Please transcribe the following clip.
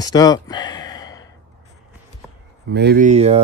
Up. Maybe.